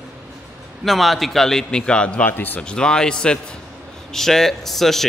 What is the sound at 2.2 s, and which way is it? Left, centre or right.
Speech, left.